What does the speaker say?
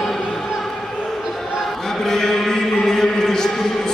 Gabriel Lino Lemos do Espírito.